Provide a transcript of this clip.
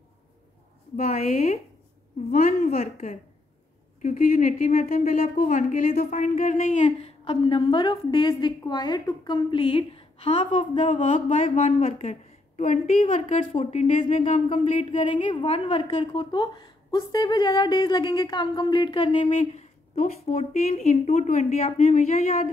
By one worker, क्योंकि unitary method में पहले आपको वन के लिए तो फाइंड करना ही है। अब number of days required to complete half of the work by one worker, 20 workers 14 days में काम कंप्लीट करेंगे, वन वर्कर को तो उससे भी ज़्यादा डेज लगेंगे काम कंप्लीट करने में। तो 14 इंटू 20 आपने हमेशा याद।